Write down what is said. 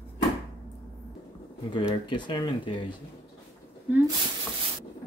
이거 얇게 썰면 돼요, 이제? 응?